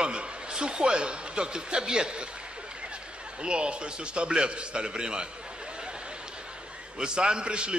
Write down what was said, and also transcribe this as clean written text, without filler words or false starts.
Сухое, доктор, в таблетках. Плохо, если уж таблетки стали принимать. Вы сами пришли.